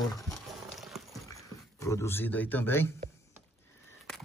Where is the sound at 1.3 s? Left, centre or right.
Centre.